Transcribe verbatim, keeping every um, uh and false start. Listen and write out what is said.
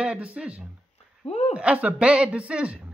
Bad decision. Woo. That's a bad decision.